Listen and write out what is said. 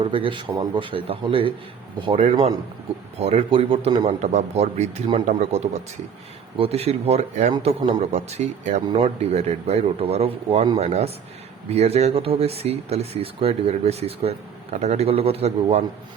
বেগের সমান বসাই, তাহলে ভরের মান, ভরের পরিবর্তনের মানটা বা ভর বৃদ্ধির মানটা আমরা কত পাচ্ছি? গতিশীল ভর এম তখন আমরা পাচ্ছি m naught divided by root over of one minus V এর জায়গায় কত হবে? সি। তাহলে c square divided by c square, কাটাকাটি করলে কত থাকবে? ওয়ান।